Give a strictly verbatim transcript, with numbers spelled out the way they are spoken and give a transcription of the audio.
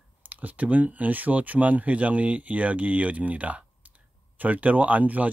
스티븐 슈워츠만 회장의 이야기 이어집니다. 절대로 안주하지.